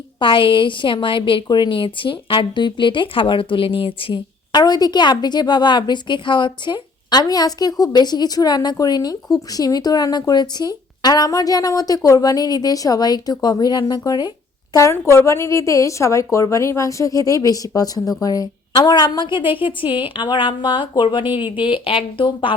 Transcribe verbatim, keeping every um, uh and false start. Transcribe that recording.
পায়েস, সেমাই বের করে নিয়েছি আর দুই প্লেটে খাবারও তুলে নিয়েছি। আর ওইদিকে আবরিজের বাবা আবরিজকে খাওয়াচ্ছে। আমি আজকে খুব বেশি কিছু রান্না করিনি, খুব সীমিত রান্না করেছি। আর আমার জানা মতে কোরবানির ঈদে সবাই একটু কমই রান্না করে, কারণ কোরবানির ঈদে সবাই কোরবানির মাংস খেতেই বেশি পছন্দ করে। আমার আম্মাকে দেখেছি, আমার আম্মা কোরবানির ঈদে একদম।